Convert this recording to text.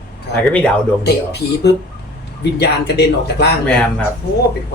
แล้วก็มีดาวดวงเตะ เดียว ผีปุ๊บวิญญาณกระเด็นออกจากร่างเลย แม่นครับ โอ้เป็น